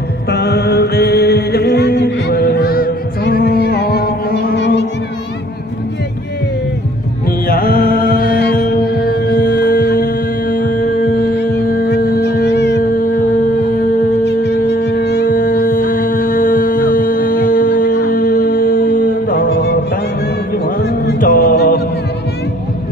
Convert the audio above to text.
Tag nqe yeeb tuaj txog niam. Nrog tag yuav rau.